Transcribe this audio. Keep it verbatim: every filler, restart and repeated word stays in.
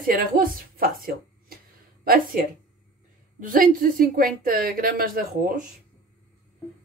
Ser arroz fácil. Vai ser duzentos e cinquenta gramas de arroz,